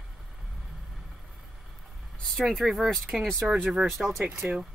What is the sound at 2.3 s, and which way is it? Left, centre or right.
Speech, centre.